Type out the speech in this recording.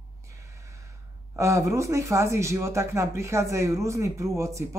V rôznych fázach života k nám prichádzajú rôzni prúvodci.